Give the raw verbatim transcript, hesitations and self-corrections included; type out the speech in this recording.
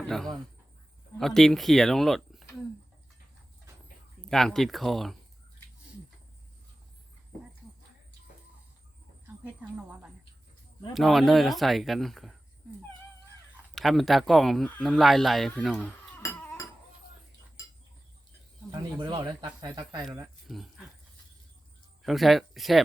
เนาะ เอาตีนเขี่ยลงรถ อืม กลางติดคอ ทั้งเพชรทั้งหนวบัดนะ น้องอันเนยก็ใส่กัน ถ้ามันตากล้องน้ำลายไหลพี่น้อง ทางนี้บ่ได้เว้าแล้วตักใส่ตักใส่แล้วนะ ต้องใช้แซ่บ